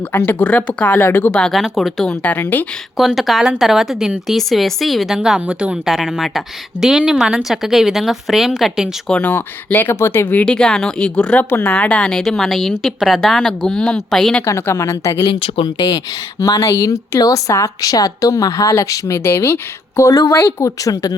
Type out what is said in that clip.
అంటే గుర్రపు కాలు అడుగు భాగాన కొడుతూ ఉంటారండి. కొంతకాలం తర్వాత దీన్ని తీసివేసి ఈ విధంగా అమ్ముతూ ఉంటారనమాట. దీన్ని మనం చక్కగా ఈ విధంగా ఫ్రేమ్ కట్టించుకోనో లేకపోతే విడిగానో ఈ గుర్రపు నాడ అనేది మన ఇంటి ప్రధాన గుమ్మం పైన కనుక మనం తగిలించుకుంటే మన ఇంట్లో సాక్షాత్తు మహాలక్ష్మీదేవి కొలువై కూర్చుంటుంది.